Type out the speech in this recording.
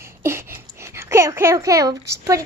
Okay, we'll just put it.